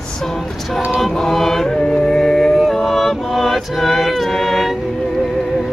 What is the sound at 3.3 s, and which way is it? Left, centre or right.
Choir, centre.